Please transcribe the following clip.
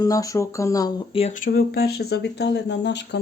Нашого каналу. І якщо ви вперше завітали на наш канал,